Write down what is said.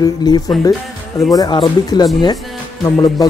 ലീഫുണ്ട്. അതുപോലെ അറബിക്കിൽ അതിനെ നമ്മൾ.